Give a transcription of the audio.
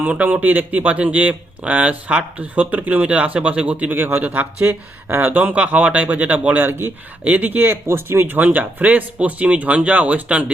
মোটামুটি দেখতেই পাচ্ছেন যে 60-70 কিলোমিটার আশেপাশে গতিবেগে হয়তো থাকছে, দমকা হাওয়া টাইপের যেটা বলে আর কি। এদিকে পশ্চিমী ঝঞ্ঝা, ফ্রেশ পশ্চিমী ঝঞ্ঝা, ওয়েস্টার্ন।